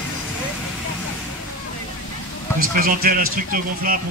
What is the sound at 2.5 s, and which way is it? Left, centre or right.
A man's voice, right.